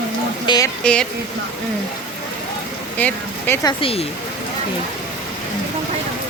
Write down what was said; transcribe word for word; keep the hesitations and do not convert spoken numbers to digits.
S S อืม S S สี่ นี่